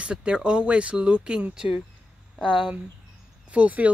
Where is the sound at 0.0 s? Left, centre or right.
Right.